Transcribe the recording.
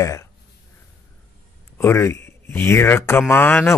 ஒரு இரக்கமான.